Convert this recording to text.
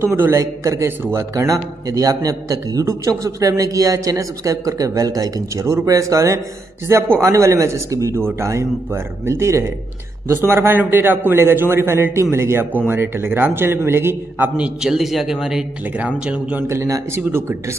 Video like करके शुरुआत करना। यदि आपने अब तक यूट्यूब चैनल को सब्सक्राइब नहीं किया है, चैनल सब्सक्राइब करके बेल का आइकन जरूर प्रेस करें, जिससे आपको आने वाले मैचेस की वीडियो टाइम पर मिलती रहे। दोस्तों हमारा फाइनल अपडेट आपको मिलेगा, जो हमारी फाइनल टीम मिलेगी आपको हमारे टेलीग्राम चैनल पर मिलेगी। आपने जल्दी से आके हमारे टेलीग्राम चैनल को ज्वाइन कर लेना। इसी वीडियो के।